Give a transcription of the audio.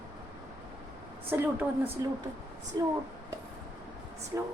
Salute പറഞ്ഞ, salute, salute, salute.